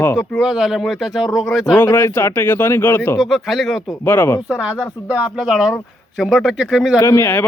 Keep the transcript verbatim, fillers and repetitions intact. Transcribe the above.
तो पिवळा झाल्यामुळे त्याच्यावर रोगराईचा रोगराईचा अटॅक येतो आणि गळतो. आणि तो ग- खाली गळतो. बरोबर. सर, आजार सुद्धा आपल्या झाडावर शंभर टक्के कमी झाला. कमी आहे.